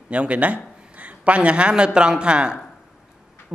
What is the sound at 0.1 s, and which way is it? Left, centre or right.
A man's voice, right.